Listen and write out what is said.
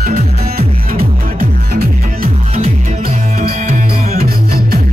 (no speech)